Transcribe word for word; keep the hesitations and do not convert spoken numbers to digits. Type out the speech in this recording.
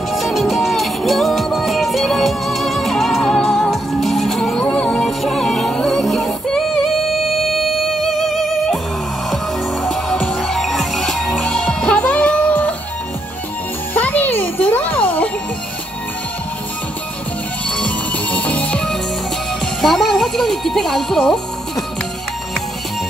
가나요? 다리 들어! 나만 화진 언니 뒤태가 안쓰러워?